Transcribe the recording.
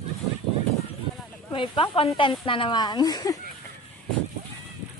May pang-content na naman.